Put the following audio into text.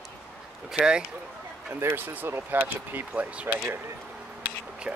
Okay, and there's his little patch of pea place right here. Okay.